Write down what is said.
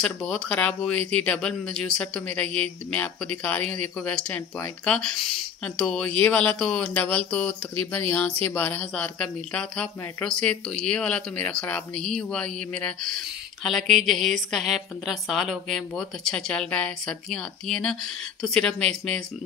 बहुत ख़राब हो गई थी। डबल जूसर तो मेरा ये मैं आपको दिखा रही हूँ, देखो waste and point का। तो ये वाला तो डबल तो तकरीबन यहाँ से 12,000 का मिल रहा था मेट्रो से। तो ये वाला तो मेरा ख़राब नहीं हुआ। ये मेरा हालांकि जहेज़ का है, 15 साल हो गए हैं, बहुत अच्छा चल रहा है। सर्दियाँ आती हैं ना तो सिर्फ मैं इसमें।